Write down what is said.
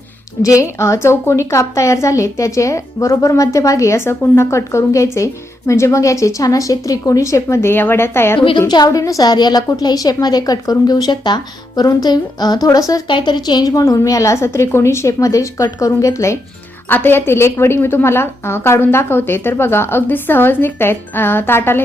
जे चौकोनी काप तयार झाले त्याचे बरोबर मध्यभागी असं पुन्हा कट करून घ्यायचे, म्हणजे मग याचे छान असे त्रिकोणी शेपमध्ये या वड्या तयार. तुम्ही तुमच्या आवडीनुसार याला कुठल्याही शेपमध्ये कट करून घेऊ शकता, परंतु थोडंसं काहीतरी चेंज म्हणून मी याला असं त्रिकोणी शेपमध्ये कट करून घेतलंय. आता यातील एक वडी मी तुम्हाला काढून दाखवते. तर बघा, अगदी सहज निघतायत ताटाला.